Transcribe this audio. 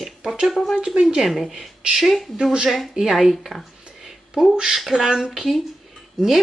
Potrzebować będziemy 3 duże jajka, pół szklanki nie.